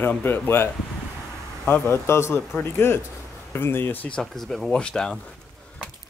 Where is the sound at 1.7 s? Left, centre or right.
Left.